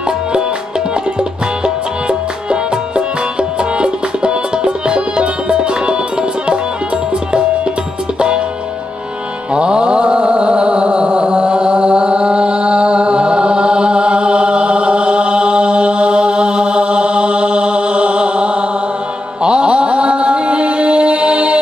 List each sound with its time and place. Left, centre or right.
1.6 s music: right
9.5 s music: right
19.4 s mantra: right